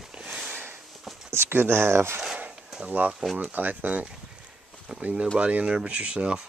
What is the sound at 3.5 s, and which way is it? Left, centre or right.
Speech, right.